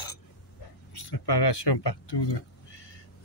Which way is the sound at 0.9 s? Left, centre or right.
Left.